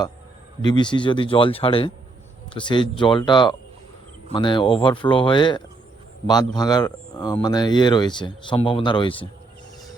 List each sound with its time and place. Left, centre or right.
0.6 s speech: centre